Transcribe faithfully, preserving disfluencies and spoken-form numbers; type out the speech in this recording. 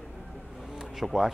Chocoarte.